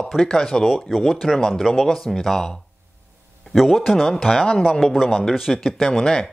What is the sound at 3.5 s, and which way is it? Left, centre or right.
A man's voice, centre.